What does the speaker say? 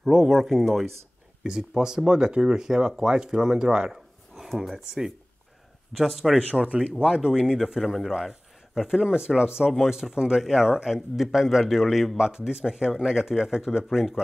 Low working noise. Is it possible that we will have a quiet filament dryer? Let's see. Just very shortly, why do we need a filament dryer? Well, filaments will absorb moisture from the air and depend where do you live, but this may have negative effect to the print quality.